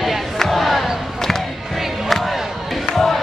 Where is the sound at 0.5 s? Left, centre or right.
Centre.